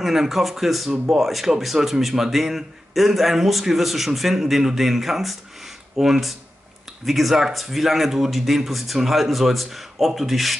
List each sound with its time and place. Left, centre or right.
0.0 s a man's voice: centre